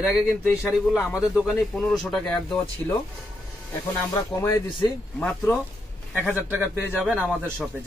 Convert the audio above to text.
এর আগে কিন্তু এই শাড়িগুলো আমাদের দোকানে 1500 টাকা অ্যাড দেওয়া ছিল, এখন আমরা কমায় দিছি, মাত্র 1000 টাকা পেয়ে যাবেন আমাদের শপে।